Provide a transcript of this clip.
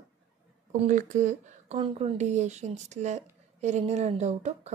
உங்களுக்கு கான்க்ரூவன்ட் டீவியேஷன்ஸில் வேறு என்னென்ன டவுட்டோ.